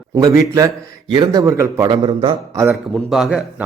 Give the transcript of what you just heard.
உங்கள் வீட்டில் இறந்தவர்கள் படம் இருந்தால் அதற்கு முன்பாக